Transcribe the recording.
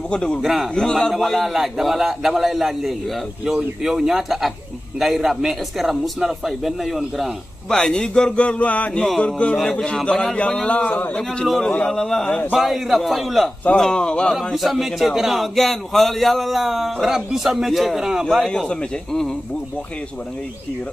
Bu ko déglu. Grand, man dama laa laaj, dama lay laaj léegi. Yow ñaata at ngay rap? Mais est-ce que rap mus na la fay benn yoon, grand? Baay, ñiy góorgóorlu, ah, ñiy góorgóorlu, lépp ci dogal Yàlla la, lépp ci dogal Yàlla la. Bàyyi rap, fayu la. Non, waaw. Rap du sa métier, grand. Non, gen xoolal, Yàlla la. Rap du sa métier, grand. Bàyyi ko. Yow yaa yor sa métier. Boo xëyee suba da ngay kii.